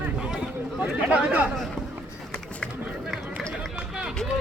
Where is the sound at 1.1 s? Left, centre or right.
Right.